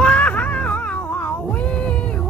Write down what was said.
(no speech)